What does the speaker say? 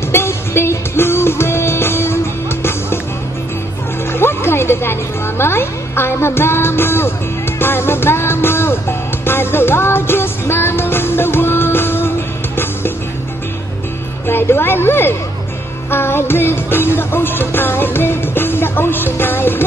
Big, big blue whale. What kind of animal am I? I'm a mammal. I'm a mammal. I'm the largest mammal in the world. Where do I live? I live in the ocean. I live in the ocean. I